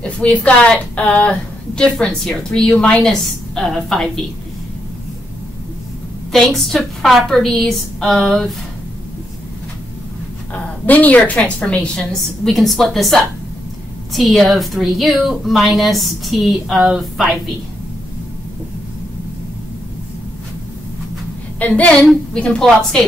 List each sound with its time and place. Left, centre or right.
0.0 s a woman's voice: centre
6.3 s a woman's voice: centre
10.5 s a woman's voice: left; by 17.3 s centre
21.5 s a woman's voice: centre